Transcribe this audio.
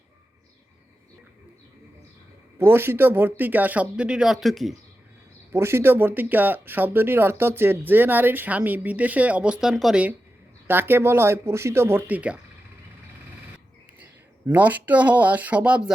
প্রসিত ভর্তিকা শব্দটির অর্থ কী? প্রসিত ভর্তিকা শব্দটির অর্থ হচ্ছে যে নারীর স্বামী বিদেশে অবস্থান করে তাকে বলা হয় প্রসিত ভর্তিকা। নষ্ট হওয়া স্বভাব।